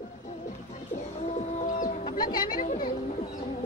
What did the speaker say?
आपला कॅमेरा कुठे?